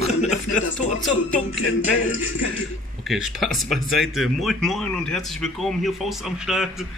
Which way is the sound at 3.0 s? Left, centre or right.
Centre.